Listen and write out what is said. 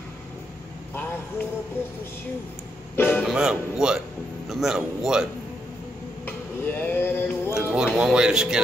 No matter what, no matter what, there's more than one way to skin.